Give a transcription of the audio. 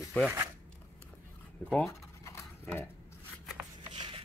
있고요. 그리고 예.